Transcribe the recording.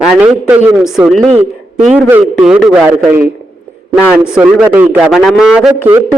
அனைத்தையும் சொல்லி தீர்வை தேடுவார்கள். நான் சொல்வதை கவனமாக கேட்டு